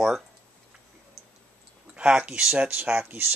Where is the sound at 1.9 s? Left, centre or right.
Right.